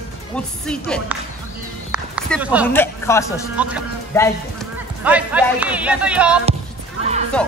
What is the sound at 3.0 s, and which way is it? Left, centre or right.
A man's voice, centre.